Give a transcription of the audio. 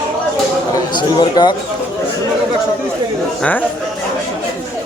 Silver cup. হ্যাঁ।